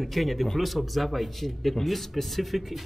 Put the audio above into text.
Kenya, they could also observe hygiene. They could use specific.